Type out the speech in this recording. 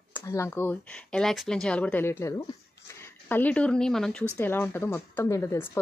అసలు నాకు ఎలా ఎక్స్ప్లెయిన్ చేయాలో కూడా తెలియట్లేదు. పల్లెటూరుని మనం చూస్తే ఎలా ఉంటుందో మొత్తం దీంట్లో తెలిసిపోతుంది.